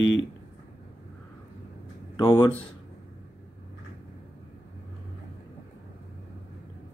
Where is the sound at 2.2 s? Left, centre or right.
Centre.